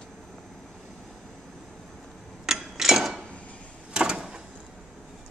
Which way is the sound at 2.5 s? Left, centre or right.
Centre.